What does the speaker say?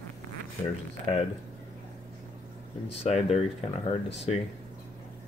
There's his head. Inside there, he's kind of hard to see.